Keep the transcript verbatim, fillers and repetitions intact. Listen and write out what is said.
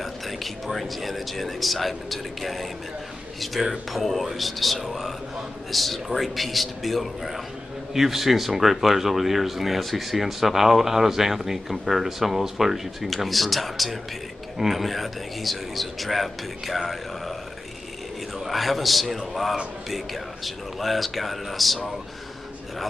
I think he brings energy and excitement to the game, and he's very poised. So uh, this is a great piece to build around. You've seen some great players over the years in the S E C and stuff. How, how does Anthony compare to some of those players you've seen come through? He's a top ten pick. Mm-hmm. I mean, I think he's a he's a draft pick guy. Uh, you know, I haven't seen a lot of big guys. You know, the last guy that I saw that I